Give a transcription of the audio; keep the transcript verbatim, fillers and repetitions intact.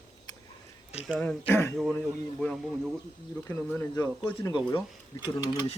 일단은 요거는 여기 모양 보면 요거 이렇게 놓으면 이제 꺼지는 거고요. 밑으로 놓으면.